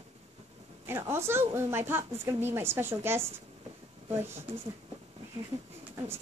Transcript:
And also, my pop is going to be my special guest. But he's not. I'm just